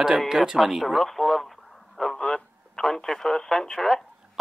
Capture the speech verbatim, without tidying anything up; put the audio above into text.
I don't go to any Pastor Russell of, of the twenty-first century.